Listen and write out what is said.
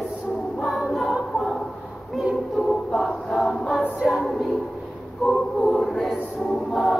Sumanga' Puang, mintu' pa'kamaseammi, kukurre sumanga'